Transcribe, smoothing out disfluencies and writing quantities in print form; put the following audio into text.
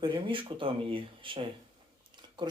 Перемішку там і ще.